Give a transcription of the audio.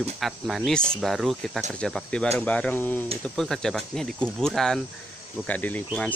Jumat Manis baru kita kerja bakti bareng-bareng. Itu pun kerja baktinya di kuburan, bukan di lingkungan.